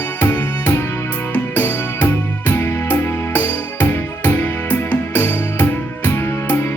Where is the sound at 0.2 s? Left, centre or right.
Left.